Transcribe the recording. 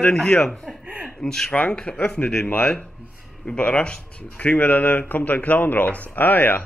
Denn hier, ein Schrank, öffne den mal. Überrascht, kriegen wir dann, kommt ein Clown raus. Ah ja.